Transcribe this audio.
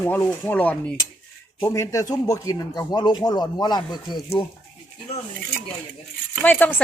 หัวโลกหัวร้อนนี่ ผมเห็นแต่ซุ่มบ่กินนั่นกับหัวโลกหัวร้อนหัวล้านเบิกเขิกอยู่ กิโลหนึ่งครึ่งเดียวอย่าไป ไม่ต้อง